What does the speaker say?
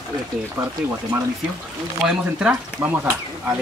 Parte de Guatemala Misión. Podemos entrar, vamos a